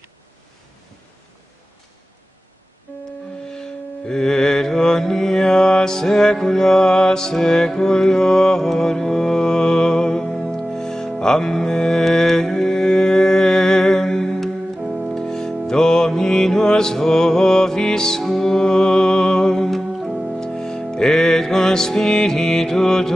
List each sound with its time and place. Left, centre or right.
3.4 s mantra: centre
10.7 s music: centre
14.8 s music: centre
15.1 s music: centre
20.0 s organ: centre
20.3 s music: centre